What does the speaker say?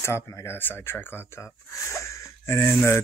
Laptop, and I got a SideTrak laptop. And then the